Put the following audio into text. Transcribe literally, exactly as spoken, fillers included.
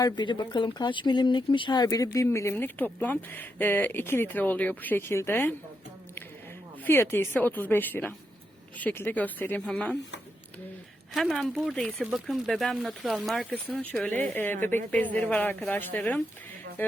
Her biri bakalım kaç milimlikmiş. Her biri bir milimlik, toplam iki litre oluyor bu şekilde. Fiyatı ise otuz beş lira. Şu şekilde göstereyim hemen. Hemen burada ise bakın Bebem Natural markasının şöyle e, bebek bezleri var arkadaşlarım.